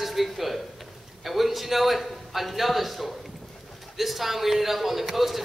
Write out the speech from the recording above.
As we could. And wouldn't you know it, another storm. This time we ended up on the coast of